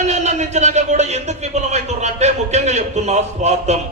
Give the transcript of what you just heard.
అందించినాక కూడా ఎందుకు విఫలమవుతున్నారు అంటే ముఖ్యంగా చెప్తున్నా స్వార్థం.